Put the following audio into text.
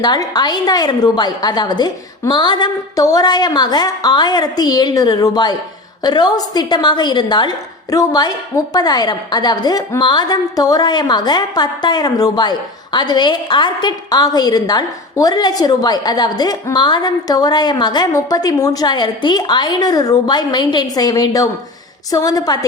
5000 ரூபாய், அதாவது மாதம் தோராயமாக 1700 ரூபாய். ரோஸ் திட்டமாக இருந்தால் ரூபாய் 30,000, அதாவது மாதம் தோராயமாக 10,000 ரூபாய். அதுவே ஆர்கிட் ஆக இருந்தால் 1 லட்சம் ரூபாய், அதாவது மாதம் தோராயமாக 33,500 ரூபாய் மெயின்டைன் செய்ய வேண்டும். ஸோ வந்து.